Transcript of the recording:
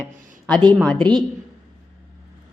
அதே மாதிரி.